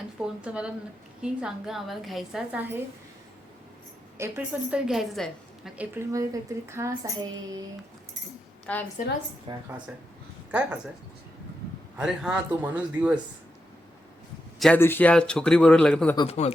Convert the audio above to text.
आणि फोन तर मला नक्की सांगा, आम्हाला घ्यायचाच आहे. एप्रिलमध्ये तरी घ्यायचाच आहे आणि एप्रिलमध्ये काहीतरी खास आहे. काय विसरलास? काय खास आहे? काय खास आहे? अरे हा, तो माणूस दिवस ज्या दिवशी या छोकरी बरोबर लग्न झालं होतं माझं.